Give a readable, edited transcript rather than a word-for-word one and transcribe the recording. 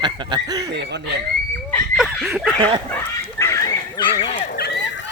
นี่คอนเทนต์